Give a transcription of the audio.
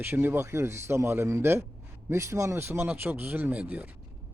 Şimdi bakıyoruz İslam aleminde Müslüman Müslümana çok zulmediyor.